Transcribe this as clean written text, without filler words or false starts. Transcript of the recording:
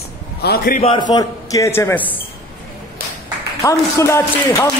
आखिरी बार for KHMS। हम कुलाची हम।